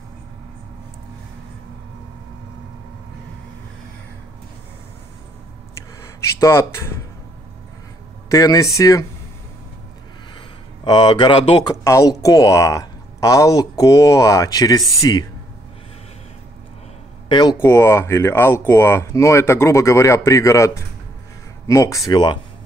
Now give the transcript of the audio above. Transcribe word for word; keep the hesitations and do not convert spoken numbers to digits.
Штат Теннесси, городок Алкоа. Алкоа через Си. Элкоа или Алкоа. Но это, грубо говоря, пригород Ноксвилла.